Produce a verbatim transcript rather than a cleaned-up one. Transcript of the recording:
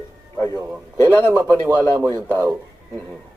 Ayun. Kailangan mapaniwala mo yung tao. Mhm.